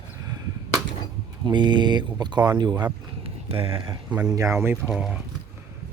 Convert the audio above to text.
มีอุปกรณ์อยู่ครับ แต่มันยาวไม่พอ